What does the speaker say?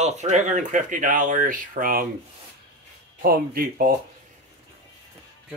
$350 from Home Depot.